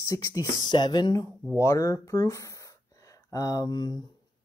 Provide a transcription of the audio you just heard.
67 waterproof.